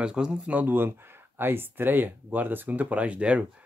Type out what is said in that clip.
Mas quase no final do ano, a estreia agora da segunda temporada de Daryl.